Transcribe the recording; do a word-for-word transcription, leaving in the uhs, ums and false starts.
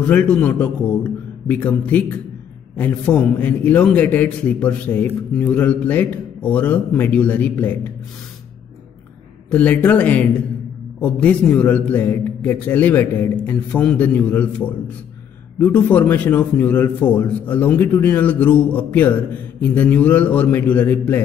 To notochord become thick and form an elongated slipper shape neural plate or a medullary plate. The lateral end of this neural plate gets elevated and form the neural folds. Due to formation of neural folds, a longitudinal groove appears in the neural or medullary plate.